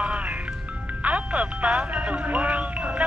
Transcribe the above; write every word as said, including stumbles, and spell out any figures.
Up above the world.